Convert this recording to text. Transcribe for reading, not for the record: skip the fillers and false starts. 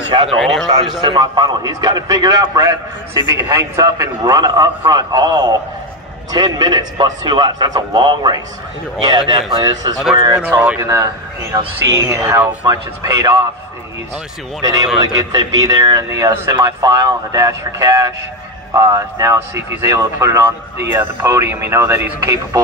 Chad Holshire, the semifinal. He's got it figured out, Brad. See if he can hang tough and run up front all 10 minutes plus 2 laps. That's a long race. Yeah, definitely. This is where it's all gonna, you know, see how much it's paid off. He's been able to get to be there in the semifinal and the Dash for Cash. Now see if he's able to put it on the podium. We know that he's capable.